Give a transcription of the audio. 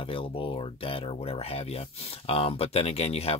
Available or dead or whatever have you. But then again, you have